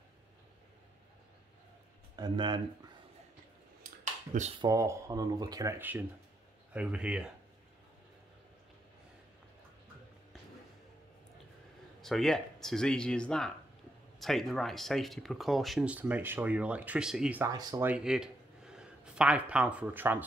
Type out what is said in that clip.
And then there's 4 on another connection over here. So yeah, it's as easy as that. Take the right safety precautions to make sure your electricity is isolated. £5 for a transformer.